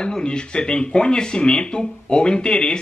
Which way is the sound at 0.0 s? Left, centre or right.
Left.